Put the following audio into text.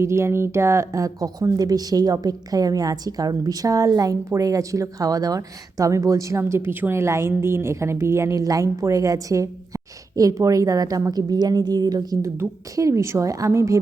বিরিয়ানিটা কখন দেবে সেই অপেক্ষায় আমি আছি, কারণ বিশাল লাইন পড়ে গেছিলো খাওয়া দাওয়ার। তো আমি বলছিলাম যে পিছনে লাইন দিন, এখানে বিরিয়ানির লাইন পড়ে গেছে। এরপর এই দাদাটা আমাকে বিরিয়ানি দিয়ে দিল, কিন্তু দুঃখের বিষয় আমি।